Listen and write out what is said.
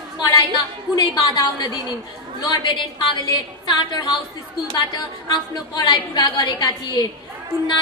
पढाइमा कुनै बाधा आउन दिइनन्। लर्ड बेडेन पावेलले चार्टर हाउस स्कुलबाट आफ्नो पढाइ पुरा गरेका थिए।